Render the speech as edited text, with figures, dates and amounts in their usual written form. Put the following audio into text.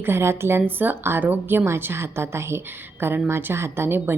घरातल्यांचं आरोग्य माझ्या हातात आहे, कारण माझ्या हाताने.